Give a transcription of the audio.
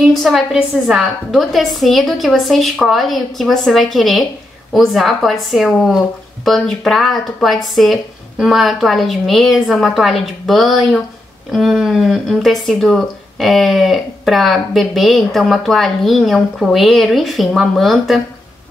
A gente só vai precisar do tecido que você escolhe o que você vai querer usar. Pode ser o pano de prato, pode ser uma toalha de mesa, uma toalha de banho, um tecido para bebê, então uma toalhinha, um coeiro, enfim, uma manta.